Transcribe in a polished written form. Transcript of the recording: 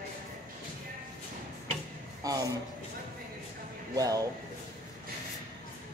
Well.